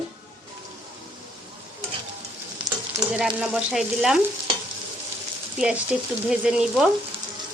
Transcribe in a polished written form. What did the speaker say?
এই যে রান্না বসাই দিলাম, পেঁয়াজটা একটু ভেজে নিব।